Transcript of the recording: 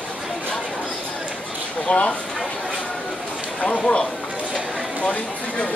わからん？ほら、あれについてる。